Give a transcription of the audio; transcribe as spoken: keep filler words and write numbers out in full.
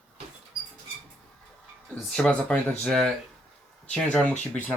Trzeba zapamiętać, że ciężar musi być na